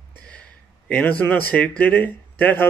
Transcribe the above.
En azından sevdikleri derhal.